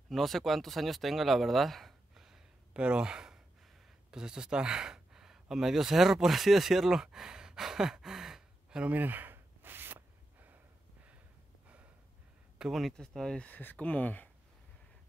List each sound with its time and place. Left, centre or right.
0.1 s speech: centre
8.9 s a sound: right
12.5 s speech: centre
12.9 s speech: centre
13.5 s speech: left